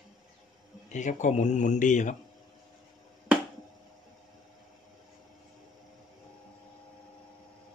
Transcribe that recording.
นี่ครับก็หมุนดีอยู่ครับ